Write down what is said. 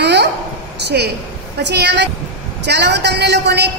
છે. પછી અહીંયા ચાલો હું તમને લોકોને.